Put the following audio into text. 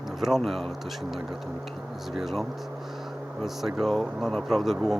Wrony, ale też inne gatunki zwierząt. Wobec tego no, naprawdę było